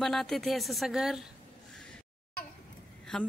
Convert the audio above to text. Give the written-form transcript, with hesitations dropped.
बनाते थे ऐसा सा घर। हम।